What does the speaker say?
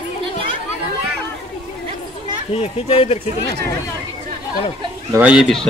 खींचे, खींचे, इधर खींचना। चलो। लगाइए बिस्सा।